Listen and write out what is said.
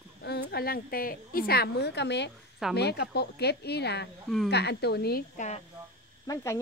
เออ กำลังแตะ อีก 3 มื้อก็แม่ 3 มื้อ แม่ก็โปะเก็บอีหล่ะ กะอันตัวนี้กะ มันก็